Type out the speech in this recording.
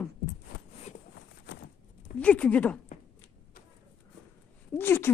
Я тебе дам. Я тебе.